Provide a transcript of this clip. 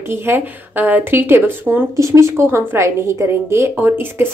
की है 3 टेबलस्पून। किशमिश को हम फ्राई नहीं करेंगे और इसके।